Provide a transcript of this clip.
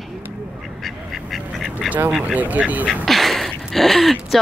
Cho mọi người kia đi.